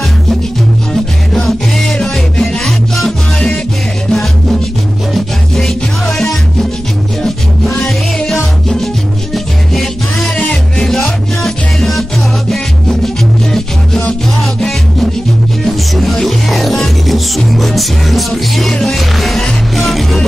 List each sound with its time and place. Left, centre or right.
1.3 s music: centre
2.4 s music: centre
5.6 s music: centre
13.0 s music: centre
15.6 s music: centre